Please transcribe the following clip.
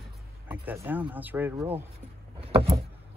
Crank that down, now it's ready to roll.